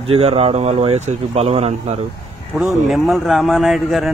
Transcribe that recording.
గారు రావడం వల్ల వైఎస్ఆర్సీపీ బలం అని అంటున్నారు. ఇప్పుడు నిమ్మల రామానాయుడు గారు.